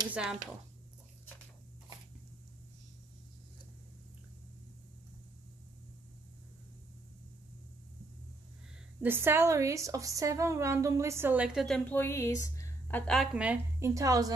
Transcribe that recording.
Example. The salaries of 7 randomly selected employees at Acme in